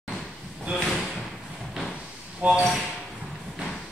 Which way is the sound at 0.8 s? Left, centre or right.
Centre.